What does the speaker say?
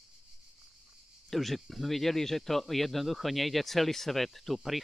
Že videli, že to jednoducho nejde, celý svet tu.